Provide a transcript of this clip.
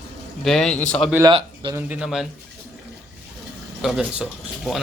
Then, yung sa kabila, ganun din naman. Ito guys, so subukan.